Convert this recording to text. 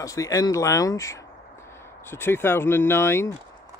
That's the end lounge. So 2009.